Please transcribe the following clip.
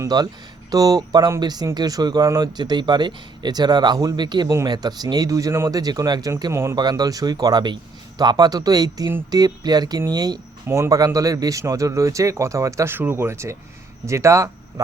দল। তো পরমবীর সিংকে সই করানো যেতেই পারে। এছাড়া রাহুল বেকে এবং মেহতাব সিং, এই দুইজনের মধ্যে যে কোনো একজনকে মোহনবাগান দল সই করাবেই। তো আপাতত এই তিনটে প্লেয়ারকে নিয়েই মোহনবাগান দলের বেশ নজর রয়েছে, কথাবার্তা শুরু করেছে, যেটা।